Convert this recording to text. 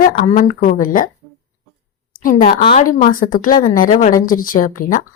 அம்மன் கோவில்ல இந்த ஆடி மாசத்துக்குள்ள அது நிறைவடைஞ்சிருச்சு அப்படின்னா.